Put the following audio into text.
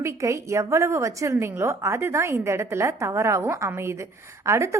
நம்பிக்கை எவ்வளவு வச்சிருந்தீங்களோ அதுதான் இந்த இடத்துல தவறாகவும் அமையுது. அடுத்த.